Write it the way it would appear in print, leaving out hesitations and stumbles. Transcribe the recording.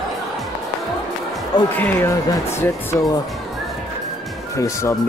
Okay, that's it, so, please sub me.